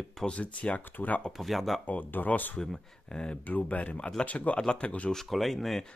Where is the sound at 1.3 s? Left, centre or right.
Centre.